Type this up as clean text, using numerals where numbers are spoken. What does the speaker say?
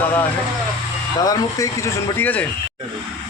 দাদা আছে, দাদার মুখ থেকে কিছু শুনবো, ঠিক আছে?